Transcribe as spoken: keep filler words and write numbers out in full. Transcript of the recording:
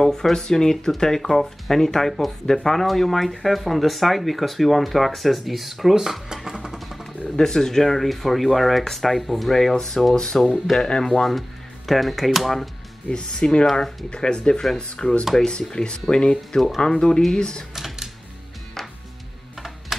So first you need to take off any type of the panel you might have on the side, because we want to access these screws. This is generally for U R X type of rails, so also the M one ten K one is similar. It has different screws basically. We need to undo these.